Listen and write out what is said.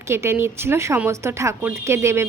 কেটে নিচ্ছিল, সমস্ত ঠাকুরকে দেবে।